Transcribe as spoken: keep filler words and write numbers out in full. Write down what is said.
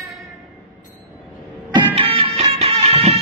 (no speech)